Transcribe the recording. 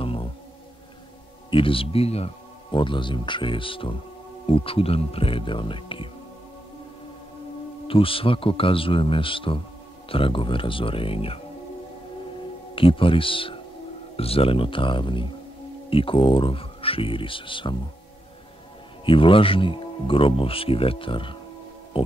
Ili zbilja odlazim često u čudan predeo neki. Tu svako kazuje mesto tragove razorenja. Kiparis zelenotavni i korov širi se samo i vlažni grobovski vetar.